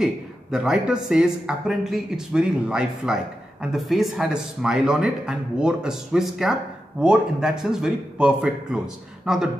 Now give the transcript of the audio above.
The writer says apparently it's very lifelike, and the face had a smile on it and wore a Swiss cap, wore in that sense very perfect clothes. Now the